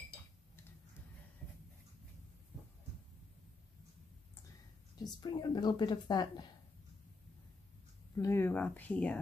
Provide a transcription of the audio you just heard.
Just bring a little bit of that blue up here.